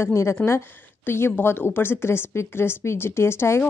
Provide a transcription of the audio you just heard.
नहीं रखना है, तो ये बहुत ऊपर से crispy crispy test आएगा।